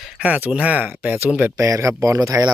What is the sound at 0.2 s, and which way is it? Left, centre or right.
Speech, centre.